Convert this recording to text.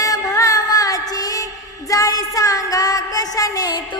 भावाची जाई सांगा कशाने.